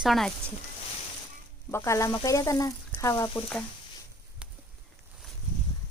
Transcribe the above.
સણા જ છે. બકાલામાં કર્યા હતા ને ખાવા પૂરતા.